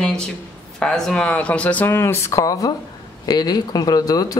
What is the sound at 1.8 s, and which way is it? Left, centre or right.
Speech, left.